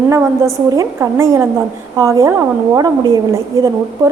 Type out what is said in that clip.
உண்ண வந்த சூரியன் கண்ணை இழந்தான். ஆகையால் அவன் ஓட முடியவில்லை. இதன் உட்பொருள்.